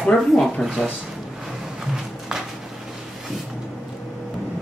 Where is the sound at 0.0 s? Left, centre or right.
Centre.